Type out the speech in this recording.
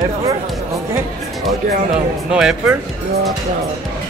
Apple? Okay. Okay. No, no apple? No apple.